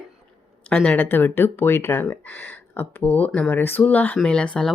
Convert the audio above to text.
அந்த இடத்த விட்டு போயிடுறாங்க. அப்போது நம்ம ரசூலுல்லாஹ் மேலே.